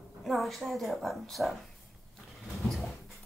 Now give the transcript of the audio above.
No, actually I did it one, so.